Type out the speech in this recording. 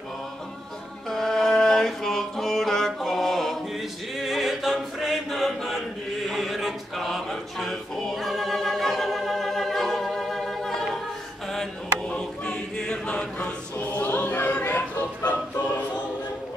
Bij grootmoeder kwam. Nu zit een vreemde meneer in het kamertje voor. En ook die heerlijke zolder werd op kantoor.